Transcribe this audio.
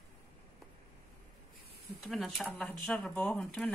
نتمنى ان شاء الله تجربوه ونتمنى.